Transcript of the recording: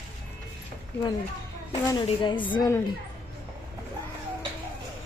ಇವ ನೋಡಿ, ಇವ ನೋಡಿ ಗೈಸ್, ಇವ ನೋಡಿ.